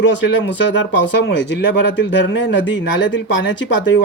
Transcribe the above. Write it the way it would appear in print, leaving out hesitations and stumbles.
असलेल्या मुसळधार पावसामुळे जिल्ह्याभरातील धरणे, नदी, नाल्यातील पाण्याची पातळी.